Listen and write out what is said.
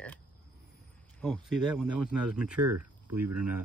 Oh, see that one? That one's not as mature, believe it or not.